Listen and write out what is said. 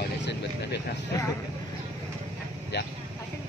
Để xin bịch đã được không? Dạ.